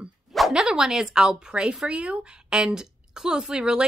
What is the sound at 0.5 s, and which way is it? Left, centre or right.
Speech, centre.